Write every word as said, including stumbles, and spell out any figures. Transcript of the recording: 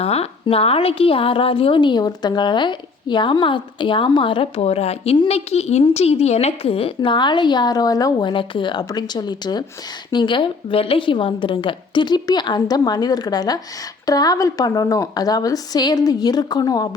நாளைக்கு யாராலையோ நீ ஒருத்தங்களை ஏமா ஏமாற போகிறா. இன்னைக்கு இன்று இது எனக்கு, நாளை யாராலோ உனக்கு அப்படின்னு சொல்லிட்டு நீங்கள் விலகி வந்துடுங்க. திருப்பி அந்த மனிதர்களால் ட்ராவல் பண்ணணும், அதாவது சேர்ந்து இருக்கணும்.